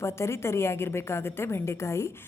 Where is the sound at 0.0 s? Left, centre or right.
Left.